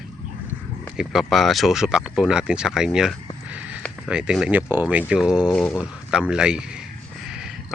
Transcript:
Ipapasusupak po natin sa kanya. Ay, tingnan niyo po, medyo tamlay.